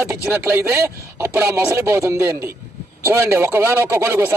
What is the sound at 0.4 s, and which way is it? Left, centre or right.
A man's voice, right.